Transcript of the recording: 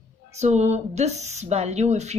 So this value, if